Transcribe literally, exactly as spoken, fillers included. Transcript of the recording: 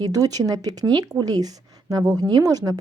Ідучи на пікнік у ліс, на вогні можна.